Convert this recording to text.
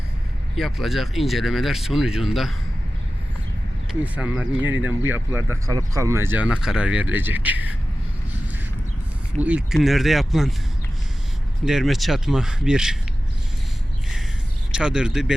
Yapılacak incelemeler sonucunda insanların yeniden bu yapılarda kalıp kalmayacağına karar verilecek. Bu ilk günlerde yapılan derme çatma bir çadırdı.